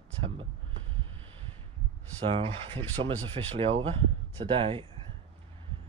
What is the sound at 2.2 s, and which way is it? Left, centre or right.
Speech, right.